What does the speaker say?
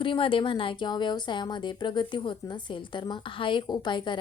नोकरीमध्ये म्हणा किंवा व्यवसायामध्ये प्रगती होत नसेल तर मग हा एक उपाय करा.